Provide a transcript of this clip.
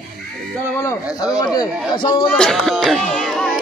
চলো বলো, happy birthday সবাই বলো।